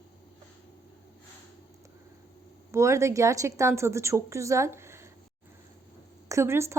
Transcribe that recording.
Bu arada gerçekten tadı çok güzel. Kıbrıs.